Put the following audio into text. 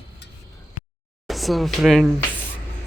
So friends.